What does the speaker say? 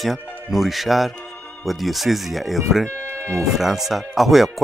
Nourrichard wa Diyosezi ya Evre mu Bufaransa, aho.